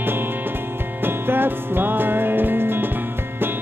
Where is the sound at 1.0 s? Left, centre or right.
Right.